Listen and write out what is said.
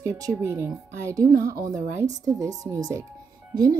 Scripture reading. I do not own the rights to this music. Genesis.